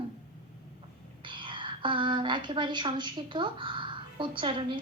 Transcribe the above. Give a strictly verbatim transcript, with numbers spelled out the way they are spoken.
একেবারে সংস্কৃত উচ্চারণের।